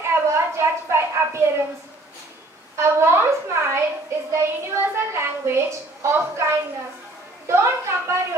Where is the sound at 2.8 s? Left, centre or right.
Right.